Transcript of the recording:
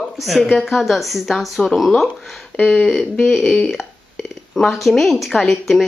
SGK da sizden sorumlu. Bir mahkemeye intikal etti mi?